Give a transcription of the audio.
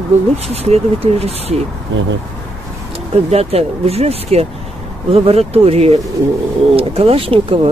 Был лучший следователь России. Когда-то в Ижевске в лаборатории Калашникова.